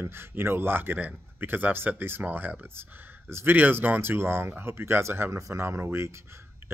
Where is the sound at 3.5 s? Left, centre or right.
Right.